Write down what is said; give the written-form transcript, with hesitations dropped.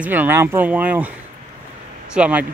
It's been around for a while, so that might be